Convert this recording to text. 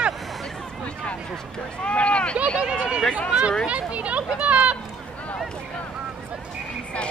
This is first half. Running a bit late. Go, go, go, go, go, Okay, sorry. Kenzie, don't give up!